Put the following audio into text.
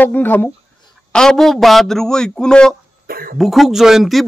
Wngkhamu. Abo bad rwui kuno bukhuk Jayanti.